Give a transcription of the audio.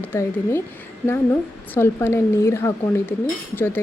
ಇದ್ದೀನಿ. ನಾನು ಸ್ವಲ್ಪನೇ ನೀರು ಹಾಕ್ಕೊಂಡಿದ್ದೀನಿ. ಜೊತೆಗೆ.